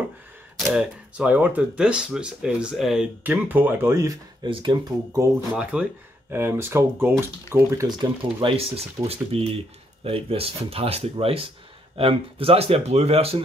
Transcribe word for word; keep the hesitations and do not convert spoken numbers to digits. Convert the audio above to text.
Uh, so I ordered this, which is uh, Gimpo, I believe, is Gimpo Gold Makgeolli. Um, it's called Gold, Gold because Gimpo rice is supposed to be like this fantastic rice. Um, there's actually a blue version.